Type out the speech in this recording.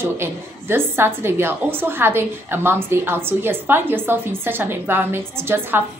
And this Saturday we are also having a Mom's Day Out. So yes, find yourself in such an environment to just have